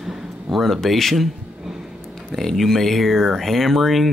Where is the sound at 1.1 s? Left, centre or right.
Centre.